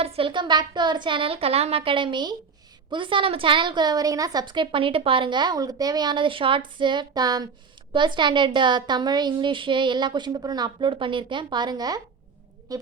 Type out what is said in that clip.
Welcome back to our channel Kalam Academy. புதுசாக நம்ம சேனலுக்கு வரீங்கன்னா சப்ஸ்கிரைப் பண்ணிவிட்டு பாருங்கள். உங்களுக்கு தேவையானது shorts, 12th standard Tamil, English எல்லா கொஷின் பேப்பரும் நான் அப்லோட் பண்ணியிருக்கேன், பாருங்கள்.